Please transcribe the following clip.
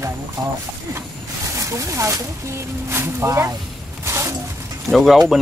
Cũng thờ cũng chiên vậy đó. Gấu gấu bên.